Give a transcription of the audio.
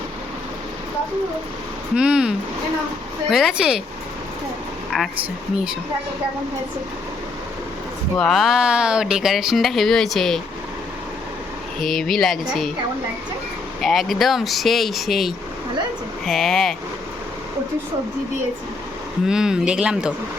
হয়ে গেছে? আচ্ছা, নিয়ে এসো। দেখো কেমন হয়েছে। ওয়াও, ডেকোরেশনটা হেভি হয়েছে, হেভি লাগছে। কেমন লাগছে? একদম সেই সেই। ভালো হয়েছে? হ্যাঁ। প্রচুর সবজি দিয়েছি। দেখলাম তো।